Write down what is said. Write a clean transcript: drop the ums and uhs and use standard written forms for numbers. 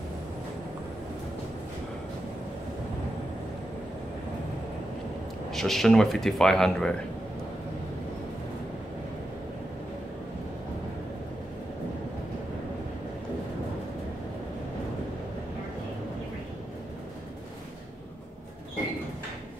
Suction with 5500.